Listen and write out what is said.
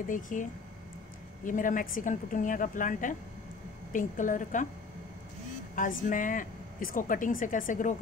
देखिए, ये मेरा मैक्सिकन पिटूनिया का प्लांट है, पिंक कलर का। आज मैं इसको कटिंग से कैसे ग्रो